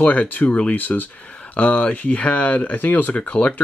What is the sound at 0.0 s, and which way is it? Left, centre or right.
Speech, left.